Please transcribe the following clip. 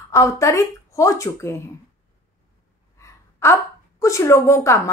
अवतरित हो चुके हैं। अब कुछ लोगों का